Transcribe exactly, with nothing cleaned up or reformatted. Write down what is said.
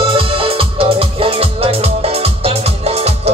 La Virgen Milagro también está.